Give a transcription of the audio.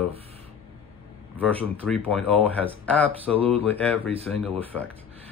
Version 3.0 has absolutely every single effect.